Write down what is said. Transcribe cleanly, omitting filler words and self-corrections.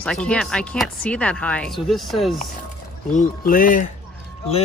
I can't see that high. So this says Le.